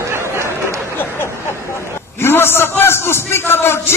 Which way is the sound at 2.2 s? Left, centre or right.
Left.